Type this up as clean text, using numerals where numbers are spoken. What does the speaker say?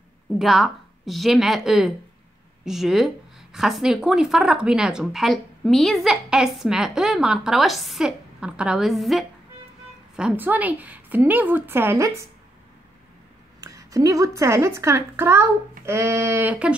Ga، G مع E je. خاصني يكون يفرق بيناتهم، بحال mise، S مع E ما غنقراوهاش س، غنقراوها ز. فهمتوني؟ في ال niveau الثالث كنقراو.